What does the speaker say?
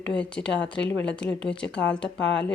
വെച്ച് രാത്രിയിൽ വെള്ളത്തിലിട്ട് വെച്ച് കാലത്തെ പാൽ.